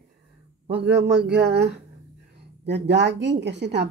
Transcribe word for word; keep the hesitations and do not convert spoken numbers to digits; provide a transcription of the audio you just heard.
Huwag mag uh, jogging kasi.